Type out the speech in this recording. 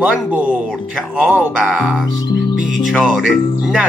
برد که آب است، بیچاره.